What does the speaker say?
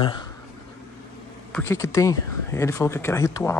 Por que que tem? Ele falou que aqui era ritual.